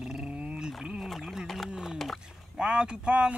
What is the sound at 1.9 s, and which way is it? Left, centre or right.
Speech, centre.